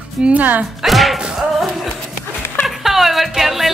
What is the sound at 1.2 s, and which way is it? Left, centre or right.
Music, centre.